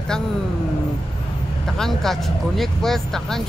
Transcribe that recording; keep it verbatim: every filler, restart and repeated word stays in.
Tan taqan kachukunik pues taqan.